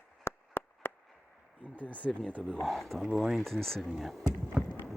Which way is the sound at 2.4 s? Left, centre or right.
Centre.